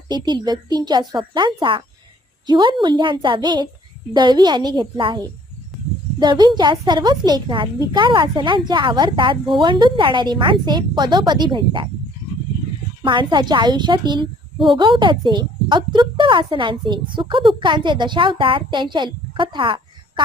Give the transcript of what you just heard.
तेथील व्यक्तींच्या स्वप्नांचा, जीवनमूल्यांचा वेध दळवी यांनी घेतला आहे. दळवींच्या सर्वच लेखनात विकार वासनांच्या आवर्तात भोवंडून जाणारी माणसे पदोपदी भेटतात. माणसाच्या आयुष्यातील भोगवट्याचे, अतृप्त वासनांचे, सुखदुःखांचे दशावतार त्यांच्या कथा.